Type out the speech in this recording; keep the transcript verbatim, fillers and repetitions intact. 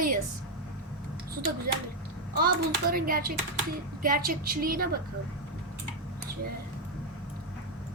Su da güzeldir. Aa, bulutların gerçek gerçekçiliğine bakın. Şey.